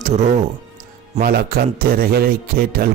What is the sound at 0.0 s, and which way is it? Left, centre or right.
A man's voice, right.